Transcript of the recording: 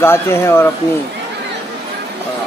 गाते हैं और अपनी।